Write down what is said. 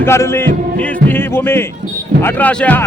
गाजली तीच ही भूमी. 1800.